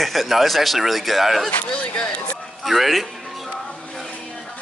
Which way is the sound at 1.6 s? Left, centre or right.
Left.